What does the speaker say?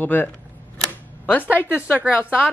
Little bit. Let's take this sucker outside.